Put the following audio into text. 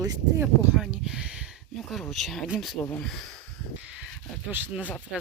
Листи погані. Ну, коротше, одним словом. Тож на завтра.